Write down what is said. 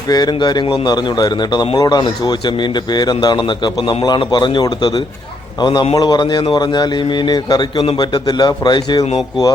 പേരും കാര്യങ്ങളൊന്നും അറിഞ്ഞൂടായിരുന്നു കേട്ടോ. നമ്മളോടാണ് ചോദിച്ച മീനിന്റെ പേരെന്താണെന്നൊക്കെ. അപ്പം നമ്മളാണ് പറഞ്ഞു കൊടുത്തത്. അപ്പം നമ്മൾ പറഞ്ഞതെന്ന് പറഞ്ഞാൽ ഈ മീൻ കറിക്കൊന്നും പറ്റത്തില്ല, ഫ്രൈ ചെയ്ത് നോക്കുക.